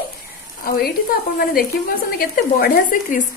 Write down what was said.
ଆଉ ଏଇଠି ତ ଆପଣମାନେ ଦେଖିପାରୁଛନ୍ତି କେତେ ବଢିଆ ସେ କ୍ରିସ୍ପି।